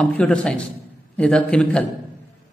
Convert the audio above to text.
Computer science లేదా chemical.